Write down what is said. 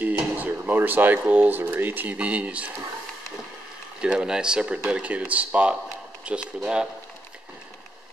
Or motorcycles or ATVs. You could have a nice separate dedicated spot just for that.